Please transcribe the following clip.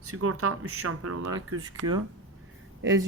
Sigorta 63 amper olarak gözüküyor.